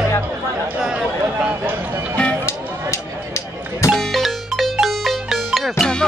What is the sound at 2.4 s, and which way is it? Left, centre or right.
Music, left.